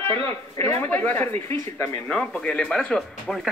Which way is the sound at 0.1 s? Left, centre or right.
Left.